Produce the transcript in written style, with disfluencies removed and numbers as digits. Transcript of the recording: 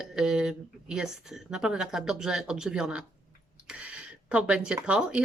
Jest naprawdę taka dobrze odżywiona. To będzie to. I